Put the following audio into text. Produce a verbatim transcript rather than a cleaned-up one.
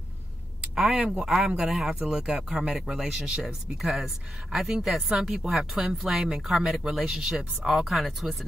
I am I'm gonna have to look up karmic relationships because I think that some people have twin flame and karmic relationships all kind of twisted.